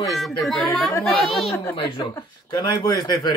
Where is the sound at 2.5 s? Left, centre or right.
Left.